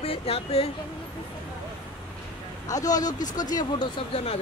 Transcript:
यहाँ पे आ जाओ आ जाओ, किसको चाहिए फोटो? सब जन आ जाओ।